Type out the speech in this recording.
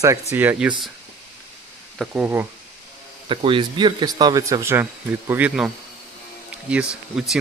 Секція із такої збірки ставиться вже відповідно із.